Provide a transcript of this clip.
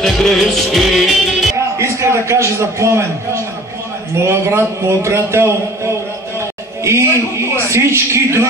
Грешки. Исках да кажа за Пламен, моя брат, моя приятел и всички други.